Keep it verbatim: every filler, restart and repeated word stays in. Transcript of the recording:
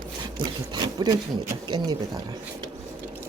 이렇게 다 뿌려줍니다. 깻잎에다가.